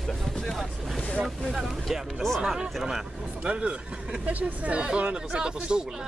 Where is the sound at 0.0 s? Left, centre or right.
Centre.